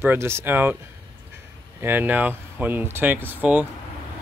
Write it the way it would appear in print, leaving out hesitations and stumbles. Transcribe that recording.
Spread this out, and now when the tank is full,